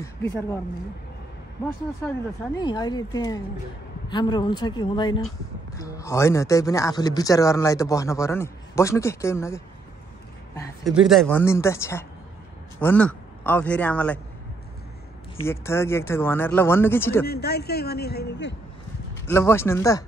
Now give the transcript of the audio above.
विचार गर्ने हो। बस्नु सजिलो छ नि अहिले, त्यहाँ हाम्रो हुन्छ कि हुँदैन। होइन, त्यही पनि आफूले विचार गर्नलाई त बस्नु पर्यो नि। बस्नु के केही हुन्न के। ए बिर्दाई भनिदिनु त, छ्या भन्नु। अब फेरि आमालाई एक थोक एक थोक भनेर ल भन्नु कि छिटो। होइन, दाइले केही भने छैन के। ल बस्नु नि त।